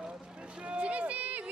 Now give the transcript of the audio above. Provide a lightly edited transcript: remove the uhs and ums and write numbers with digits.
지민 씨.